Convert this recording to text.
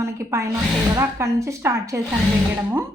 మనకి పైన వస్తుంది కదా, అక్కడి నుంచి స్టార్ట్ చేశాను వేయడము.